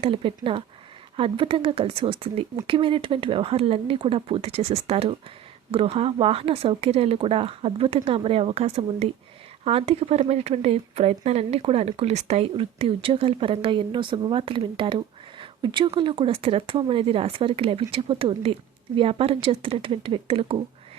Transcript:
తలపెట్టినా అద్భుతంగా కలిసి వస్తుంది. ముఖ్యమైనటువంటి వ్యవహారాలన్నీ కూడా పూర్తి చేసేస్తారు. గృహ వాహన సౌకర్యాలు కూడా అద్భుతంగా అమరే అవకాశం ఉంది. ఆర్థికపరమైనటువంటి ప్రయత్నాలన్నీ కూడా అనుకూలిస్తాయి. వృత్తి ఉద్యోగాల పరంగా ఎన్నో శుభవార్తలు వింటారు. ఉద్యోగంలో కూడా స్థిరత్వం అనేది రాశివారికి లభించబోతూ ఉంది. వ్యాపారం చేస్తున్నటువంటి వ్యక్తులకు